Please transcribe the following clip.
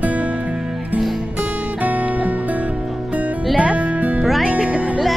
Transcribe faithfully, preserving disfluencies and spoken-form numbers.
Left, right, left.